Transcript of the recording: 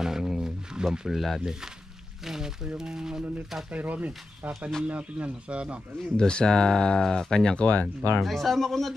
Ng ibang punla din. Yan, ito yung ano ni Tatay Romy. Tatanim natin yan sa ano. Doon sa kanyang kawan, farm. Naisama ko na.